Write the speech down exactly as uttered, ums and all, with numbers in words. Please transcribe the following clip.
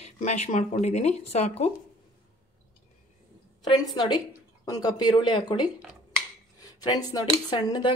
Mash ಮಾಡ್ಕೊಂಡಿದ್ದೀನಿ, ಸಾಕು. Friends ನೋಡಿ, ಒಂದು ಕಪ್ ಈರುಳ್ಳಿ ಹಾಕ್ಕೊಳ್ಳಿ. ಫ್ರೆಂಡ್ಸ್ ನೋಡಿ, ಸಣ್ಣದಾಗಿ.